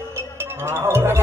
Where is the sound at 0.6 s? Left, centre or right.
Right.